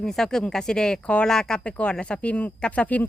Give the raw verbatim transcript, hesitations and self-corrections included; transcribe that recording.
มีเสากึมกสิเดขอลากลับไปก่อนแล้วสาวพิมพ์กับสาวพิมพ์